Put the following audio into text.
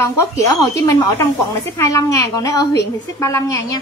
Toàn quốc, chỉ ở Hồ Chí Minh mà ở trong quận là ship 25 ngàn, còn nếu ở huyện thì ship 35 ngàn nha.